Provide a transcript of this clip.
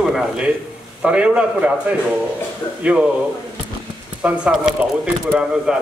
हुनाले तर एउटा कुरा चाहिँ हो, यो संसारमा भौतिक पुरानो।